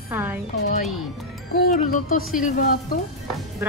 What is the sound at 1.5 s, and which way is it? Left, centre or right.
Speech, left.